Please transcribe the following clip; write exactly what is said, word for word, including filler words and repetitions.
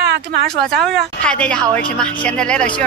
跟妈说咋回事？嗨，大家好，我是陈妈，现在来到学校。